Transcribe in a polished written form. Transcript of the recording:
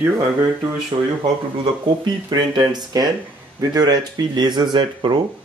I'm going to show you how to do the copy, print and scan with your HP LaserJet Pro.